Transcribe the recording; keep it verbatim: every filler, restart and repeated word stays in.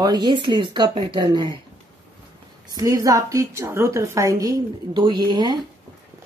और ये स्लीव्स का पैटर्न है। स्लीव्स आपकी चारों तरफ आएंगी, दो ये हैं।